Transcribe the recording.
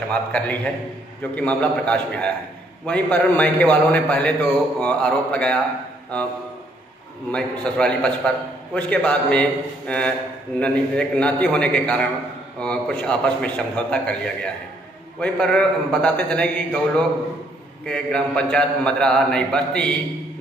समाप्त कर ली है, जो कि मामला प्रकाश में आया है। वहीं पर मैके वालों ने पहले तो आरोप लगाया मैं ससुराली पक्ष पर, उसके बाद में एक नाती होने के कारण कुछ आपस में समझौता कर लिया गया है। वहीं पर बताते चलें कि गौलोक के ग्राम पंचायत मदरा नई बस्ती।